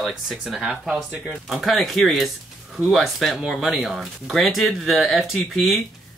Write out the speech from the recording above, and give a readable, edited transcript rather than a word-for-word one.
Like 6.5 pile stickers. I'm kind of curious who I spent more money on. Granted, the FTP